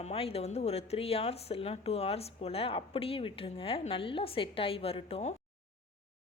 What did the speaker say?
இதை வந்து ஒரு 3 ஹவர்ஸ் இல்லைனா 2 ஹவர்ஸ் போல் அப்படியே விட்டுருங்க. நல்லா செட் ஆகி வரட்டும்.